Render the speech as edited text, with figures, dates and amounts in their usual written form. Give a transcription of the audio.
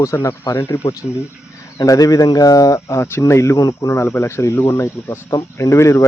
Sir నాకు foreign trip వచ్చింది. And అదేవిధంగా చిన్న ఇల్లు కొనుక్కున్న, 40 లక్షల ఇల్లు కొన్నా. ఇప్పుడు ప్రస్తుతం 2025.